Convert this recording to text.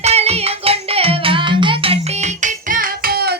தாலியும் கொண்டு வாங்க கட்டிக்கிட்டா.